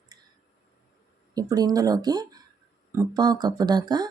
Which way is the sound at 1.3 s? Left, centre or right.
Centre.